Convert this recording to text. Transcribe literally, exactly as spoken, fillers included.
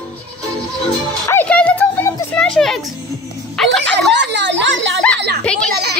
Alright, guys, let's open up the Smasher Eggs. I got, I got, la, la, la, la, la. Piggy.